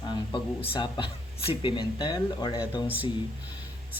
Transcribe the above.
Ang pag-uusapan, si Pimentel or etong si